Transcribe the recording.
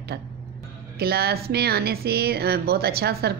तक। क्लास में आने से बहुत अच्छा असर।